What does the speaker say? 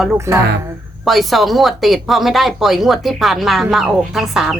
ลูกเนาะ ครับ ปล่อยสองงวดติด พอไม่ได้ปล่อยงวดที่ผ่านมามาออกทั้งสาม